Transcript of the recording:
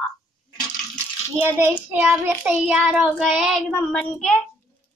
ये देखिए अब ये तैयार हो गए एकदम बनके।